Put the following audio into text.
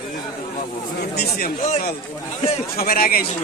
দিছি আমরা, চল সবার আগে।